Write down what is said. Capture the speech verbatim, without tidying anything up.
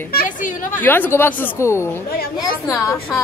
Yes, you, you want to go back to school? Yes, now.